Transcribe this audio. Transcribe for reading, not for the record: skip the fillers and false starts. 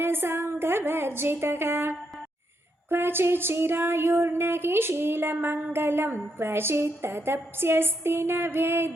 सङ्गवर्जितः। क्वचित् चिरायुर्न हि शीलमङ्गलं क्वचित् तदप्यस्ति न।